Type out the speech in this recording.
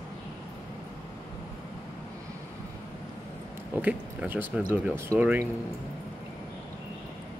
Okay, I'm just going to do a bit of swirling.